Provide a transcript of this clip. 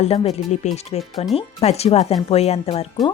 అల్లం వెల్లుల్లి పేస్ట్ వేసుకొని పచ్చి వాసన పోయేంత వరకు.